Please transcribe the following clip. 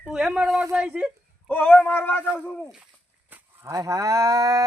તું એમ મરવા જાય છે? ઓવે, મારવા જાઉં છું હું. હાય હાય.